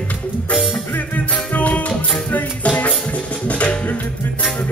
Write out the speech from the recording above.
Living in lonely places. You're living in a